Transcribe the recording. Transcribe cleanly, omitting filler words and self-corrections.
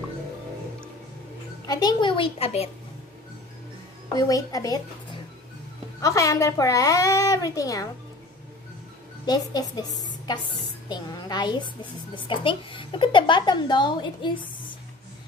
I think we wait a bit. We wait a bit. Okay, I'm gonna pour everything out. This is disgusting, guys. This is disgusting. Look at the bottom though. It is.